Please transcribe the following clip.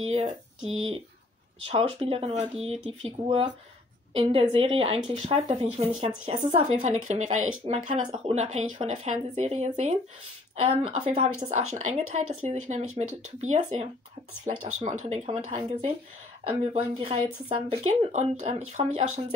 Die Schauspielerin oder die Figur in der Serie eigentlich schreibt, da bin ich mir nicht ganz sicher. Es ist auf jeden Fall eine Krimireihe. Man kann das auch unabhängig von der Fernsehserie sehen. Auf jeden Fall habe ich das auch schon eingeteilt. Das lese ich nämlich mit Tobias. Ihr habt es vielleicht auch schon mal unter den Kommentaren gesehen. Wir wollen die Reihe zusammen beginnen und ich freue mich auch schon sehr.